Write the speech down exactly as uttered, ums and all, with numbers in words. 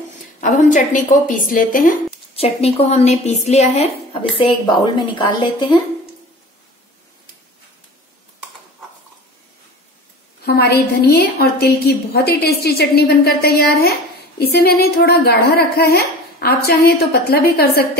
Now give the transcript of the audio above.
अब हम चटनी को पीस लेते हैं। चटनी को हमने पीस लिया है। अब इसे एक बाउल में निकाल लेते हैं। हमारी धनिये और तिल की बहुत ही टेस्टी चटनी बनकर तैयार है। इसे मैंने थोड़ा गाढ़ा रखा है, आप चाहें तो पतला भी कर सकते।